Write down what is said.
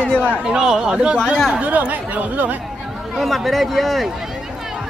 Để đồ ở giữa đường ấy, để đồ giữa đường ấy. Quay mặt về đây chị ơi.